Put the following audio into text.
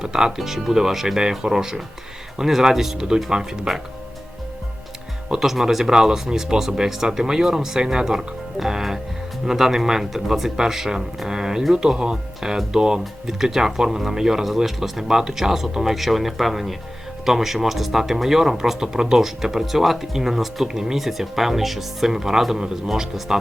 Питати, чи буде ваша ідея хорошою. Вони з радістю дадуть вам фідбек. Отож, ми розібрали основні способи, як стати майором Sei Network. На даний момент 21 лютого, до відкриття форми на майора залишилось небагато часу, тому якщо ви не впевнені в тому, що можете стати майором, просто продовжуйте працювати, і на наступний місяць я впевнений, що з цими порадами ви зможете стати.